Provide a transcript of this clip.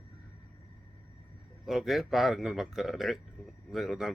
Okay, பாருங்கள் மக்களே, நான்.